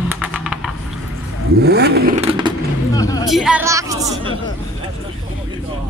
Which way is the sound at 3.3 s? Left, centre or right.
Centre.